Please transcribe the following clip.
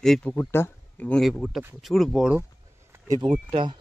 এই পুকুরটা, এবং এই পুকুরটা প্রচুর বড়। এই পুকুরটা।